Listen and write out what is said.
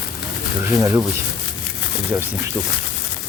Дружина любить, взяв 7 штук.